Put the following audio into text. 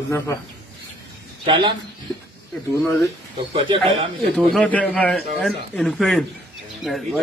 Never. Kalamu. It will not. Takupatia kalamu. It will not ever end in vain.